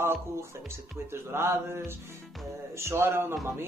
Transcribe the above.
Palco, recebem estatuetas douradas, choram normalmente.